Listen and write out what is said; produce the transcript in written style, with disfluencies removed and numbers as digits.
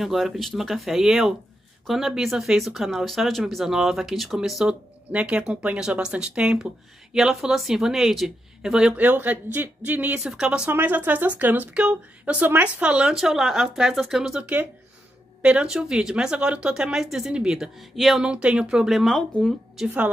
Agora pra gente tomar café. E eu, quando a Bisa fez o canal História de uma Bisa Nova, que a gente começou, né, quem acompanha já há bastante tempo, e ela falou assim: Vaneide, de início eu ficava só mais atrás das câmeras, porque eu sou mais falante atrás das câmeras do que perante o vídeo, mas agora eu tô até mais desinibida. E eu não tenho problema algum de falar.